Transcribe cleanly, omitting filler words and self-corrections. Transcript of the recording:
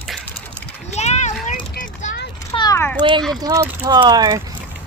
Yeah, where's the dog park? We're in the dog park.